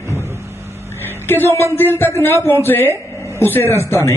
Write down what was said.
कि जो मंजिल तक ना पहुंचे उसे रास्ता नहीं।